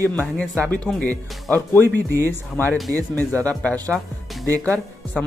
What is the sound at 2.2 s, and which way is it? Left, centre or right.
Speech, left.